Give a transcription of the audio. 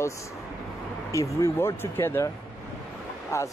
If we work together as